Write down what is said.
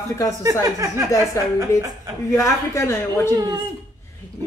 African societies. You guys can relate. If you're African and you're watching this, you